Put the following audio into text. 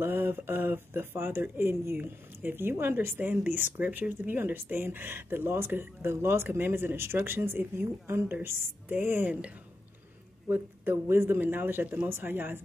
Love of the Father in you. If you understand these scriptures, if you understand the laws, commandments, and instructions, if you understand what the wisdom and knowledge that the Most High Yah has